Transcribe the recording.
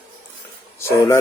So,